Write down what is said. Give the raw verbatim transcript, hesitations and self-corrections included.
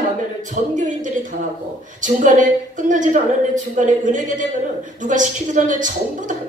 아멘을 전교인들이 다 하고 중간에 끝나지도 않았는데 중간에 은혜게 되면은 누가 시키지도 않는데 전부 다.